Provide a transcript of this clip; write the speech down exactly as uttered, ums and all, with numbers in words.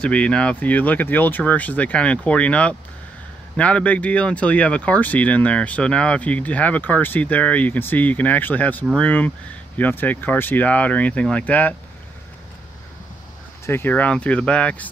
To be. Now, if you look at the old Traverses, they kind of accordion up. Not a big deal until you have a car seat in there. So now if you have a car seat there, you can see you can actually have some room. You don't have to take a car seat out or anything like that. Take you around through the back.